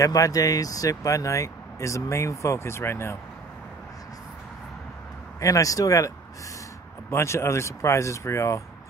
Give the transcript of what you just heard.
Dead by Day, Sick by Night is the main focus right now. And I still got a bunch of other surprises for y'all.